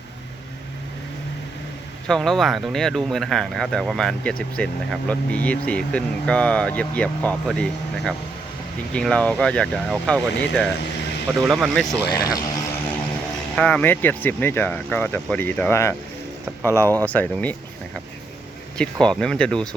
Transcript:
ช่องระหว่างตรงนี้ดูเหมือนห่างนะครับ แต่ประมาณ 70 เซนนะครับรถ B24 ขึ้นก็เหยียบเหยียบขอบพอดีนะครับ จริงๆเราก็อยากจะเอาเข้ากว่านี้ แต่พอดูแล้วมันไม่สวยนะครับ ถ้าเมตร70นี่ก็จะพอดีแต่ว่า พอเราเอาใส่ตรงนี้นะครับ ชิดขอบนี่มันจะดูส